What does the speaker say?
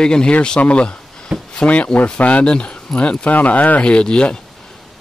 Digging here some of the flint we're finding. I haven't found an arrowhead yet.